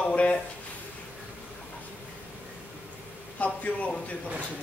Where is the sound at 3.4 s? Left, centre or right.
Left.